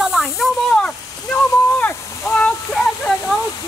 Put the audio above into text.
Line. No more! No more! Oh, Cedric! Oh,